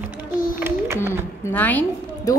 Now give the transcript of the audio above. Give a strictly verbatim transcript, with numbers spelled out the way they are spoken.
E. Hmm. Nine. Do.